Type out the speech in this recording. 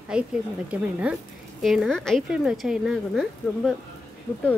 High ஃப்ளேமில் வைக்க வேண்டாம். ஏன்னா ஹை ஃப்ளேமில் வச்சா என்ன ஆகும்னா ரொம்ப முட்டை.